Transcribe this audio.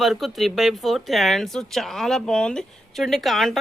Work, 3/4 hands, చాలా బాగుంది చూడండి. కాంట్రాస్ట్.